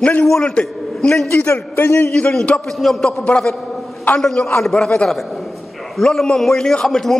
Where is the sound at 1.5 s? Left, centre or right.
Left.